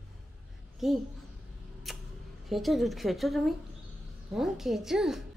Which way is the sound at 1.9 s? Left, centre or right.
Centre.